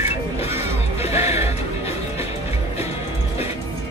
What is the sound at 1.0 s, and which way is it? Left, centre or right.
Music, left.